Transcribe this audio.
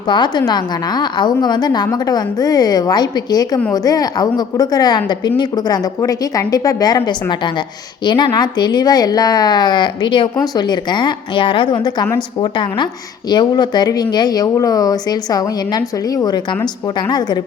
பார்த்துருந்தாங்கன்னா அவங்க வந்து நம்மக்கிட்ட வந்து வாய்ப்பு கேட்கும் போது அவங்க கொடுக்குற அந்த பின்னி கொடுக்குற அந்த கூடைக்கு கண்டிப்பாக பேரம் பேச மாட்டாங்க. ஏன்னா நான் தெளிவாக எல்லா வீடியோவுக்கும் சொல்லியிருக்கேன். யாராவது வந்து கமெண்ட்ஸ் போட்டாங்கன்னா எவ்வளோ தருவீங்க, எவ்வளோ சேல்ஸ் ஆகும் என்னன்னு சொல்லி ஒரு கமெண்ட்ஸ் போட்டாங்கன்னா அதுக்கு.